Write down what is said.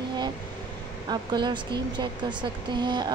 है। आप colour scheme check कर सकते हैं।